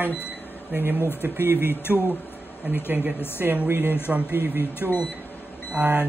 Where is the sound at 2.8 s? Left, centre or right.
Right.